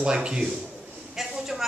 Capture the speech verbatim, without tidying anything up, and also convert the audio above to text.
Like you. Es mucho más.